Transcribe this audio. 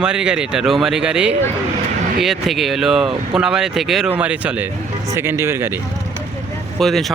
রৌমারির গাড়ি, এটা রৌমারি গাড়ি, ইয়ে থেকে হলো কোনাবাড়ি থেকে রৌমারি চলে, সেকেন্ড টিপের গাড়ি প্রতিদিন।